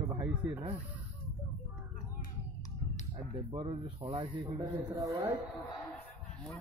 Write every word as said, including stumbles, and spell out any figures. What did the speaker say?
ଭାଇ ସିଏ ନା? ଆଉ ଦେବର ଯୋଉ ଶଳା ସିଏ ଖେଳୁଛି।